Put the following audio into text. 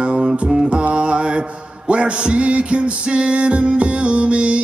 Mountain high, where she can sit and view me.